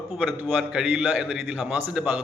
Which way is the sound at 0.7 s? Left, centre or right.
Centre.